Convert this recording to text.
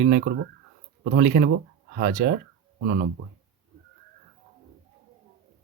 নির্ণয় করব। প্রথমে লিখে নেব 1089।